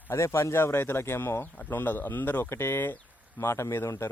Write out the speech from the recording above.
అదే పంజాబ్ రైతులకేమో అట్లా ఉండదు, అందరూ ఒకటే మాట మీద ఉంటారు.